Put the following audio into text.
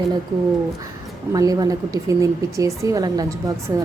పిల్లలకు మళ్ళీ వాళ్ళకు టిఫిన్ తినిపించేసి వాళ్ళకి లంచ్ బాక్స్.